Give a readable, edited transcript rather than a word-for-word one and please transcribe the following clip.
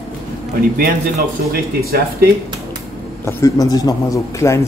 Weil die Beeren sind noch so richtig saftig. Da fühlt man sich nochmal so kleines.